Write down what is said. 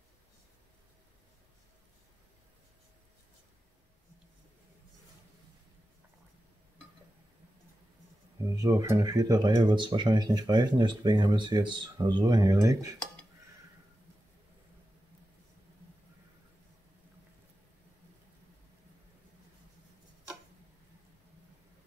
So, für eine vierte Reihe wird es wahrscheinlich nicht reichen, deswegen haben wir es jetzt so hingelegt.